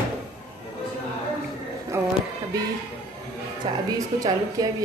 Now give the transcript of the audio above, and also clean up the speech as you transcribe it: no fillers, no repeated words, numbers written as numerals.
और अभी इसको चालू किया भी।